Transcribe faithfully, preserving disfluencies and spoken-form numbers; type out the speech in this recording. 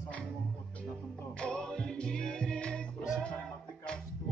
S vámi mohu potkat na tomto místě. A prosím paní Matikářskou.